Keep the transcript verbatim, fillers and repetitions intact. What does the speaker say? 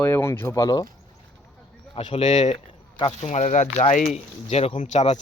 এবং ঝোপালো। আসলে কাস্টমারেরা যাই যেরকম চারা।